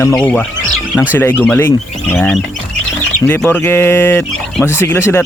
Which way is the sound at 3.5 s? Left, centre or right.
Left.